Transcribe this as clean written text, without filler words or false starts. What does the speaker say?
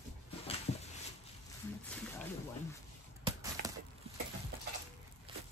Let's see the other one.